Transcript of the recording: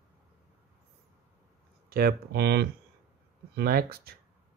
Tap on next.